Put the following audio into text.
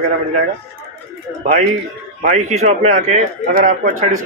वगैरह मिल जाएगा। भाई की शॉप में आके अगर आपको अच्छा डिस्काउंट।